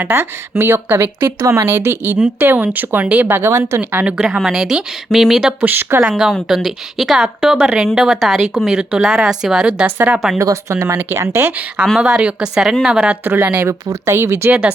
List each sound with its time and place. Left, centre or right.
0.0 s speech: right
1.4 s speech: right
4.2 s speech: centre
5.5 s speech: right
6.0 s speech: centre
9.8 s speech: right
10.3 s speech: right
11.9 s speech: centre
13.2 s speech: right
13.7 s speech: right